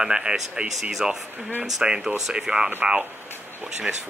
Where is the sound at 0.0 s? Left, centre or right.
Centre.